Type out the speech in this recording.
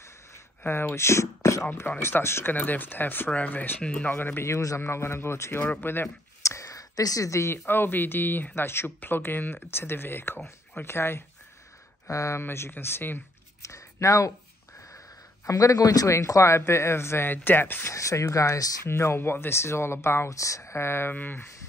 Which, I'll be honest, that's just going to live there forever. It's not going to be used. I'm not going to go to Europe with it. This is the OBD that you plug in to the vehicle, okay? As you can see. Now, I'm going to go into it in quite a bit of depth so you guys know what this is all about.